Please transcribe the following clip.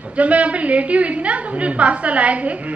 जब मैं यहाँ पे लेटी हुई थी ना, तुम जो पास्ता लाए थे।